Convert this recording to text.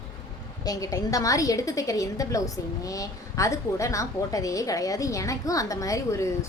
என்கிட்ட இந்த மாதிரி எடுத்து தைக்கிற எந்த ப்ளவுஸையுமே அது கூட நான் போட்டதே கிடையாது. எனக்கும் அந்த மாதிரி ஒரு